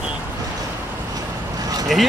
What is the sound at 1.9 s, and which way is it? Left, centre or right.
Speech, centre.